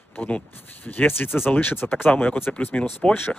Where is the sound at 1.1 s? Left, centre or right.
Left.